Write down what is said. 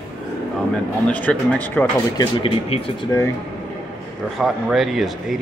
And on this trip in Mexico, I told the kids we could eat pizza today. Their hot and ready is